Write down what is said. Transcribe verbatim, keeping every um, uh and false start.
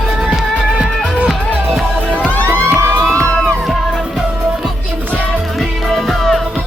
묶인 채.